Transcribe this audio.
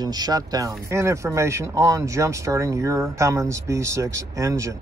Shutdown and information on jump-starting your Cummins B6 engine.